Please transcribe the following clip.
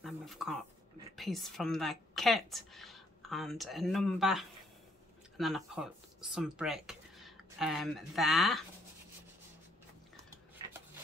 Then we've got a piece from the kit and a number, and then I put some brick there.